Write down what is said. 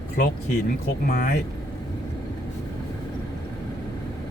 ครกหิน ครกไม้